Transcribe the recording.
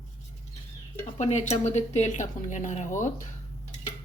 आपण याच्यामध्ये तेल टाकून घेणार आहोत.